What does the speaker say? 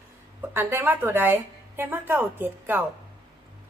อันได้มาตัวใดได้มา979